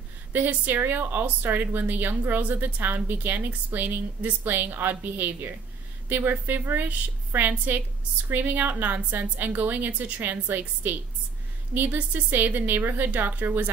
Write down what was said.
The hysteria all started when the young girls of the town began displaying odd behavior. They were feverish, frantic, screaming out nonsense, and going into trance-like states. Needless to say, the neighborhood doctor was